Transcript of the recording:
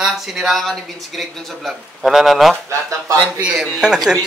Siniraan ka ni Vince Greg dun sa vlog. Ano? Lahat ng 10 p.m.